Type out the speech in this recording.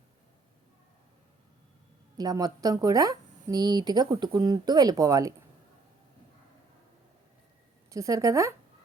ఇలా మొత్తం కూడా నీట్గా కుట్టుకుంటూ వెళ్ళిపోవాలి. చూసారు కదా?